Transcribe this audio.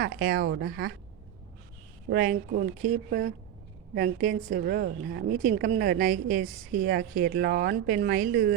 L นะคะ Rangoon Creeper Rangen Serer นะคะมีถิ่นกำเนิดในเอเชียเขตร้อนเป็นไม้เลื้อย